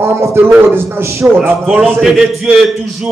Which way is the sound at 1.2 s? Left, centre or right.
Right.